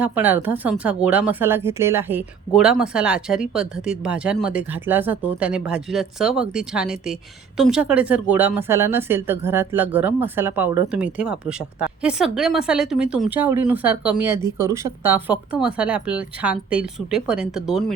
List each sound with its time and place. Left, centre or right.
0.0 s speech: centre